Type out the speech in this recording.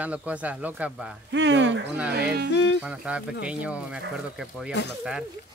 Cosas locas, va. Yo una vez, cuando estaba pequeño, me acuerdo que podía flotar.